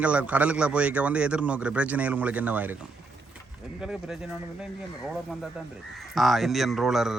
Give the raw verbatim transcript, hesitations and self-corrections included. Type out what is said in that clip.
நீங்கள் கடலுக்குள்ள போய்க்க வந்து எதிர்நோக்கிற பிரச்சனைகள் உங்களுக்கு என்னவா இருக்கும்? எங்களுக்கு பிரச்சனை ஒன்றும் இல்லை. இந்தியன் ரோலர் வந்தால் தான் பிரச்சனை. ஆ, Indian roller.